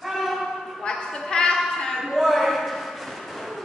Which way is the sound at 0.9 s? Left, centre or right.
Centre.